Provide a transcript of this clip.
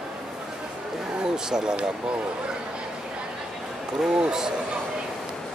Crúzala la boca. Crúzala.